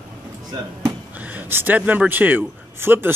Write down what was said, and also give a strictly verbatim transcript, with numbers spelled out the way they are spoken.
Seven. Step number two, flip the